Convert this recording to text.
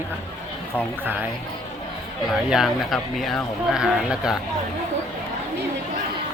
ของขาย หลายอย่างนะครับ มีอาหารแล้วก็